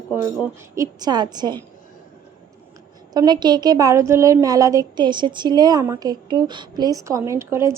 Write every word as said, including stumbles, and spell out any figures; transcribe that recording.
করব, ইচ্ছা আছে। তোমরা কে কে বারোদোলের মেলা দেখতে এসেছিলে আমাকে একটু প্লিজ কমেন্ট করে।